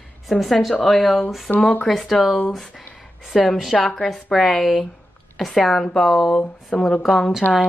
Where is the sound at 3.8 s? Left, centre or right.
Centre.